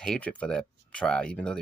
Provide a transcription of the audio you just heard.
Hatred for that tribe, even though